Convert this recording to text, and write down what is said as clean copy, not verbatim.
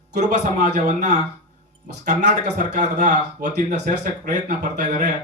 ಕುರುಬ ಸಮಾಜವನ್ನ ಕರ್ನಾಟಕ ಸರ್ಕಾರದ ವತಿಯಿಂದ ಸೇರ್ಸಕ್ಕೆ ಪ್ರಯತ್ನ ಪಡ್ತಾ ಇದ್ದಾರೆ.